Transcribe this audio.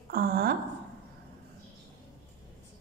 A.